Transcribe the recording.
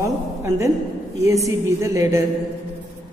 And then AC be the ladder.